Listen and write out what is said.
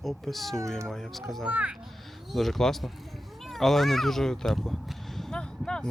Описуємо, я б сказав. Дуже класно, але не дуже тепло.